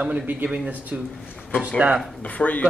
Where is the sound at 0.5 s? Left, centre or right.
Right.